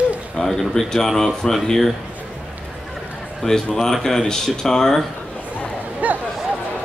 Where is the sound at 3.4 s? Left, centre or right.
Centre.